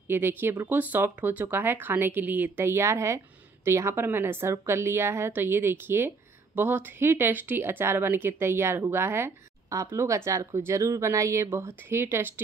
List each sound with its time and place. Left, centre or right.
0.1 s a woman's voice: right
9.7 s speech: right
11.4 s a woman's voice: right